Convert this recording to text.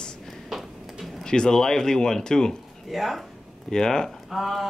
She's a lively one too. Yeah? Yeah.